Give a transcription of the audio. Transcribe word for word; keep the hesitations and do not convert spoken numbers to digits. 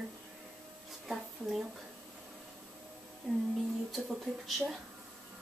Stuff up. Beautiful picture.